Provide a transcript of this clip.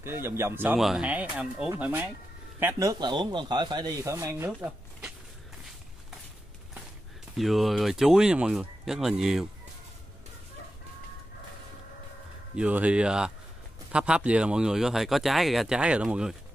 Cứ vòng vòng xóm hái ăn uống thoải mái, khát nước là uống luôn, khỏi phải đi khỏi mang nước đâu. Dừa rồi chuối nha mọi người, rất là nhiều. Dừa thì thấp thấp vậy là mọi người có thể có trái ra trái rồi đó mọi người.